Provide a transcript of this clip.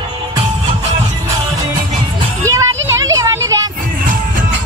ये वाली ले लो, ये वाली रैक।